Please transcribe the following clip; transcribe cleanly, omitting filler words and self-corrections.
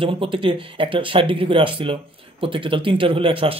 যেমন প্রত্যেকটি একটা 60 ডিগ্রি করে আসছিল প্রত্যেকটি, তাহলে তিনটার হলে 180।